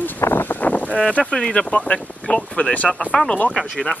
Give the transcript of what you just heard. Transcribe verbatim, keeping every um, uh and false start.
Uh, definitely need a, a lock for this. I, I found a lock actually in